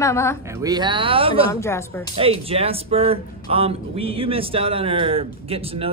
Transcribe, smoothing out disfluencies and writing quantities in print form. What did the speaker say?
Emma. And we have... And I'm Jasper. Hey, Jasper. You missed out on our Get to Know